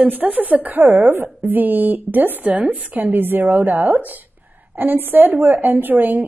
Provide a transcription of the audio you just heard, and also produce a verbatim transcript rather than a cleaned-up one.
Since this is a curve, the distance can be zeroed out, and instead we're entering